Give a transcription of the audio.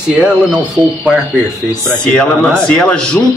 Se ela não for o par perfeito para Se ela junto.